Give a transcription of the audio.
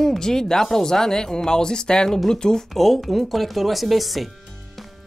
De dá para usar, né, um mouse externo, Bluetooth ou um conector USB-C.